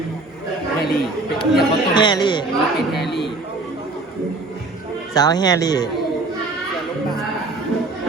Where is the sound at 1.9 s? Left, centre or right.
Centre.